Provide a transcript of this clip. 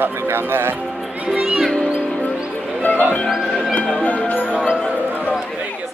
Happening down there.